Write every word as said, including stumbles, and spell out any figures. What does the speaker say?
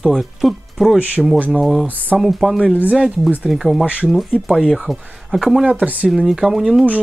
Стоит. Тут проще, можно саму панель взять быстренько в машину и поехал. Аккумулятор сильно никому не нужен.